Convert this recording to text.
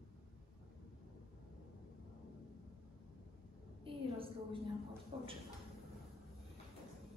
I rozluźniam, odpoczywam.